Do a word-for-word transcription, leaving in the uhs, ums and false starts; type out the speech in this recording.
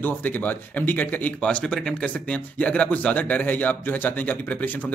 दो हफ्ते के बाद M D cat का एक past paper attempt कर सकते हैं, या अगर आपको ज्यादा डर है या आप जो है चाहते हैं कि आपकी प्रिपरेशन फ्रॉम।